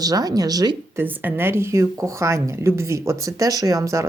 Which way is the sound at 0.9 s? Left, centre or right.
Right.